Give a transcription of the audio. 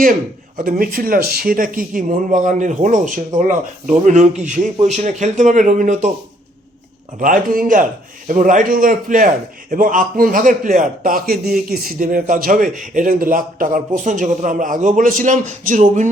অর্থাৎ মিডফিল্ডার, সেটা কি কি মোহনবাগানের হলো? সেটা তো হলো। রবিনহো কি সেই পজিশনে খেলতে পারবে? রবিনহো তো রাইট উইঙ্গার এবং right winger player এবং আক্রমণ ভাগের প্লেয়ার, তাকে দিয়ে কি সিডিএমের কাজ হবে? এটা কিন্তু লাখ টাকার প্রশ্ন। যে কথাটা আমরা আগেও বলেছিলাম যে রবীন্দ্র।